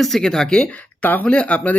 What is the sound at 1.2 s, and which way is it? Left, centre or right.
Speech, left.